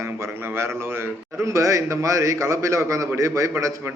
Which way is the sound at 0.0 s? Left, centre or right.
Right.